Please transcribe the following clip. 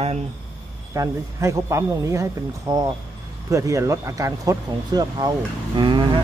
การให้เขาปั๊มตรงนี้ให้เป็นคอเพื่อที่จะลดอาการคดของเสื้อเพลา นะฮะ